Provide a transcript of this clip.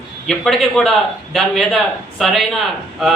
ఇప్పటికీ కూడా దాని మీద సరైన